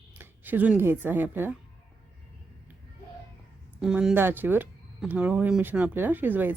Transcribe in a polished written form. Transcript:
शिजून घ्यायचं आहे आपल्याला. मंद आचेवर हळूहळू मिश्रण आपल्याला शिजवायचं.